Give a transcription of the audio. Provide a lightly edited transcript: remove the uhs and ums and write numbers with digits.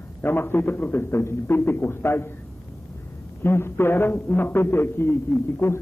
É uma seita protestante de pentecostais que esperam que